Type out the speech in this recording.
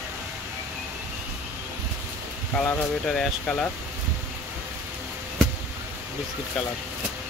Colour হবে এটার ash colour, biscuit colour.